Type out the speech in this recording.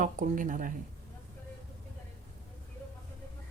Lock करून घेणार आहे.